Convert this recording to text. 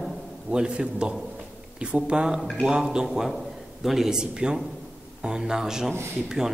wal fidda. Il ne faut pas boire dans quoi? Dans les récipients en argent et puis en